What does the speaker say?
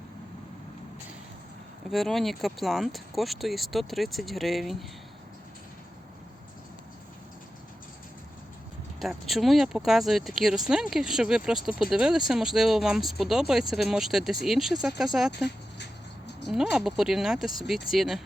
Вероніка Плант коштує 130 гривень. Так, чому я показую такі рослинки? Щоб ви просто подивилися, можливо, вам сподобається, ви можете десь інше заказати. Ну, або порівняти собі ціни.